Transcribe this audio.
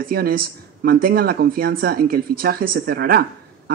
Mantengan la confianza en que el fichaje se cerrará.